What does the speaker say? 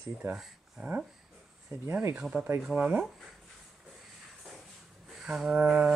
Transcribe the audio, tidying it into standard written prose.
Ici, toi. Hein? C'est bien avec grand-papa et grand-maman? Ah.